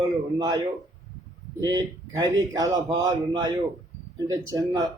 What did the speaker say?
ఉన్నాయో, ఏ కరికలపాలు ఉన్నాయో, అంటే చిన్న.